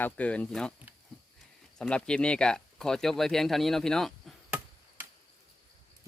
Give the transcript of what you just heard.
าวเกินพี่น้อง สำหรับคลิปนี้ก็ขอจบไว้เพียงเท่านี้เนาะพี่น้อง.